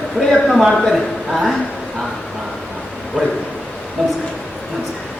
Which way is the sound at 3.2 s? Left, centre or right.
Centre.